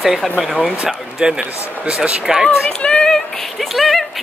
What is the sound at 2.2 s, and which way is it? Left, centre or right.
Speech, centre.